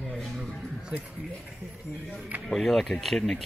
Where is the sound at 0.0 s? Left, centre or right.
Centre.